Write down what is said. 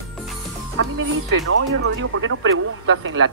A mí me dicen, oye Rodrigo, ¿por qué no preguntas en la